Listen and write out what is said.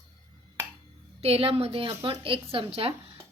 तेलामध्ये आपण 1 चमचा.